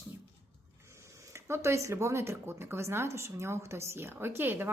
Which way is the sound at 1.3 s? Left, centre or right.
Right.